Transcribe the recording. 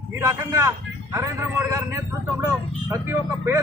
ఈ రకంగా నరేంద్ర మోడీ గారి నేతృత్వంలో ప్రతి ఒక్క పేద